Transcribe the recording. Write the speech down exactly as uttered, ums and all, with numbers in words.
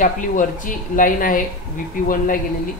आपली वरची लाईन आहे व्ही पी वनला गेलेली.